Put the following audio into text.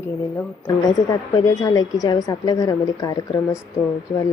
गेलेलं होतं. सांगायचं तात्पर्य झालं की ज्यावेळेस आपल्या घरामध्ये कार्यक्रम असतो किंवा.